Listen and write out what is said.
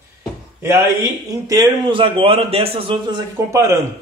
E aí, em termos agora dessas outras aqui comparando.